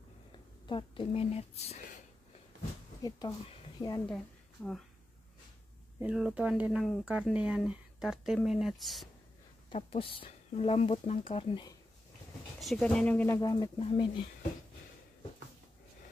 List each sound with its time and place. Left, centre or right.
0.7 s speech: left
3.0 s speech: centre
5.9 s speech: centre
9.7 s speech: left
12.5 s speech: centre